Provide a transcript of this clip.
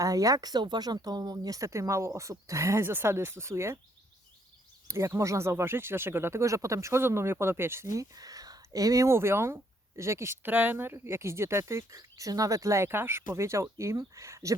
A jak zauważam, to niestety mało osób te zasady stosuje. Jak można zauważyć? Dlaczego? Dlatego, że potem przychodzą do mnie podopieczni i mi mówią, że jakiś trener, jakiś dietetyk, czy nawet lekarz powiedział im, żeby